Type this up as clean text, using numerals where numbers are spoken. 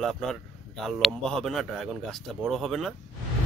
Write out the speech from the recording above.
আপনার ডাল লম্বা হবে না, ড্রাগন গাছটা বড় হবে না।